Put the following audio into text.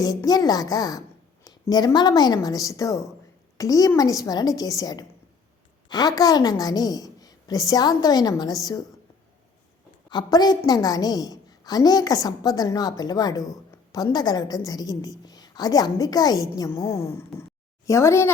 యజ్ఞంలాగా నిర్మలమైన మనసుతో క్లీం అని స్మరణ చేశాడు. ఆ కారణంగానే ప్రశాంతమైన మనస్సు, అప్రయత్నంగానే అనేక సంపదలను ఆ పిల్లవాడు పొందగలగటం జరిగింది. అది అంబికా యజ్ఞము. ఎవరైనా.